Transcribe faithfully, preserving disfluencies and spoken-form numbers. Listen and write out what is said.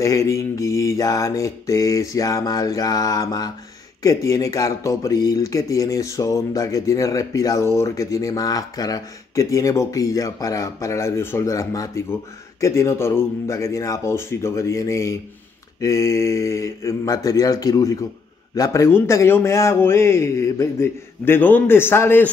Jeringuilla, anestesia, amalgama, que tiene cartopril, que tiene sonda, que tiene respirador, que tiene máscara, que tiene boquilla para, para el aerosol del asmático, que tiene otorunda, que tiene apósito, que tiene eh, material quirúrgico. La pregunta que yo me hago es, ¿de, de dónde sale eso?